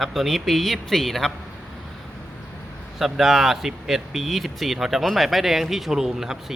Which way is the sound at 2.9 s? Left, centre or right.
Centre.